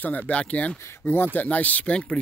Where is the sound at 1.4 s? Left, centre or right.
Left.